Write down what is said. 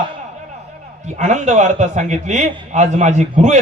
ती आनंद वार्ता सांगितली. आज माझे गुरु.